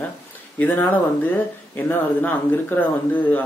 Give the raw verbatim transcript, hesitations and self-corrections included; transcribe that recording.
இதனால வந்து என்ன வருதுன்னா அங்க இருக்கிற வந்து.